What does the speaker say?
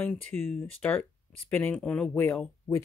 Going to start spinning on a wheel, which